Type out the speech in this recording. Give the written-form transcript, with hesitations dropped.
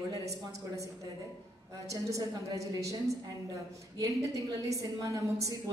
ಒಳ್ಳೆ ರೆಸ್ಪಾನ್ಸ್ ಕೂಡ ಸಿಗ್ತಾ ಇದೆ. Chandru sir, congratulations. And 8 ತಿಂಗಳಲ್ಲಿ ಸಿನಿಮಾನ ಮುಗಿಸಿ.